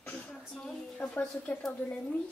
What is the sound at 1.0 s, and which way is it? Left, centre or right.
Speech, left.